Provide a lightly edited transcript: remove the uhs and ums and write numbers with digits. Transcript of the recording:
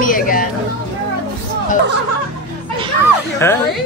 Me again. Hey.